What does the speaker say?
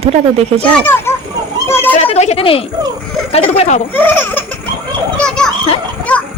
তো দেখে যাও। রাতে দই খেতে নেই, কালকে দুপুরে খাওয়াবো। হ্যাঁ।